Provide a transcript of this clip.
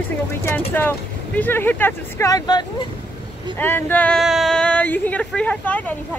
Single weekend, so be sure to hit that subscribe button, and you can get a free high five anytime.